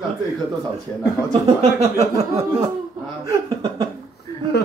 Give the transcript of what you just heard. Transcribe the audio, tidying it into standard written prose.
那这一颗多少钱呢？好几万啊！